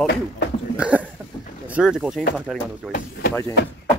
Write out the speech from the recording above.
You. Surgical chainsaw cutting on those joists by James.